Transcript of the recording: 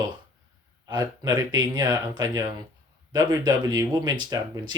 At na-retain niya ang kanyang WWE Women's Championship.